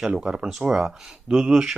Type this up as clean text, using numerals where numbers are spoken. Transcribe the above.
लोकार्पण सोहळा दूरदृश्य.